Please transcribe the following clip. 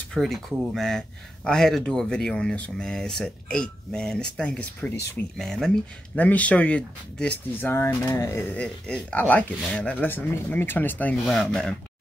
Pretty cool, man. I had to do a video on this one, man. It's at 8, man. This thing is pretty sweet, man. Let me show you this design, man. I like it, man. Let me turn this thing around, man.